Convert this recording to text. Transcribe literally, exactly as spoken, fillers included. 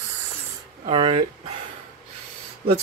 All right. Let's